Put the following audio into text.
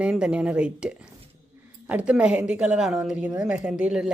തന്നെയാണ് റേറ്റ്. അടുത്ത മെഹന്തി കളറാണ് വന്നിരിക്കുന്നത്. മെഹന്തിയിലൊരു.